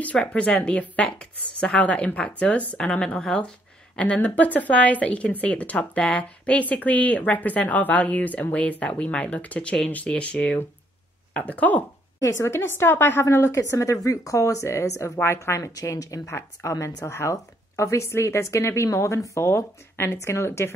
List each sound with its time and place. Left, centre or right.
0.0 s a woman's voice: centre
12.2 s a woman's voice: left